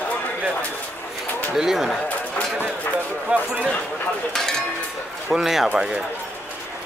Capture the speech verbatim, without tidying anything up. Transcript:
ले ली मैंने, फुल नहीं आ पाएगा।